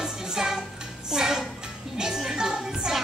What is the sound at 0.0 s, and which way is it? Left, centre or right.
Music, centre.